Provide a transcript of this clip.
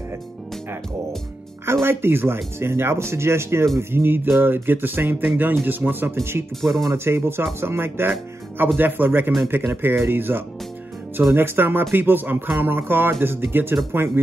At all. I like these lights, and I would suggest you, if you need to get the same thing done, you just want something cheap to put on a tabletop, something like that, I would definitely recommend picking a pair of these up. So the next time, my peoples, I'm Kamran Carr. This is the Get to the Point.